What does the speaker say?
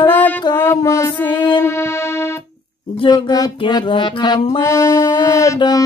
का मशीन जोगा के रख मैडम।